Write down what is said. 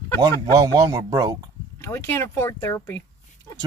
One, we're broke. We can't afford therapy.